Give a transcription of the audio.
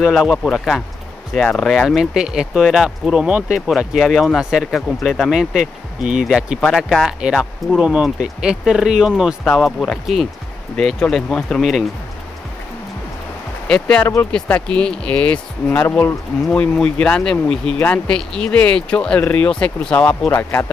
El agua por acá. O sea, realmente esto era puro monte, por aquí había una cerca completamente y de aquí para acá era puro monte. Este río no estaba por aquí. De hecho, les muestro, miren. Este árbol que está aquí es un árbol muy muy grande, muy gigante, y de hecho el río se cruzaba por acá.